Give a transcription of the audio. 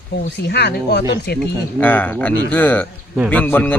ปู่45หรืออต้นเศรษฐี อันนี้คือวิ่งบนเงิน